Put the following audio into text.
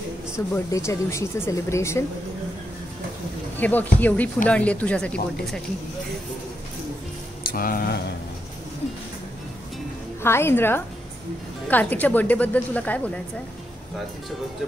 सो बर्थडेच्या दिवशीचं celebration. हे बघ, ही एवढी फुलं आणली आहेत तुझ्यासाठी बर्थडेसाठी. हाय इंद्रा, कार्तिकच्या बर्थडेबद्दल तुला काय बोलायचं आहे? कार्तिकच्या बर्थडे.